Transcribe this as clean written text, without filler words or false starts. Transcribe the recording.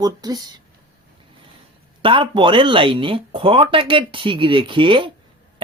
32। তারপরের লাইনে খটাকে ঠিক রেখে।